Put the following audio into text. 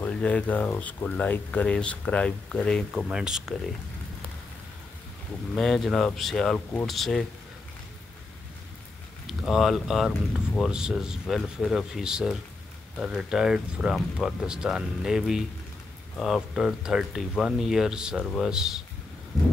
खुल जाएगा, उसको लाइक करें, सब्सक्राइब करें, कमेंट्स करें। मैं जनाब सियालकोट से All Armed Forces Welfare Officer, retired from Pakistan Navy after 31 year service।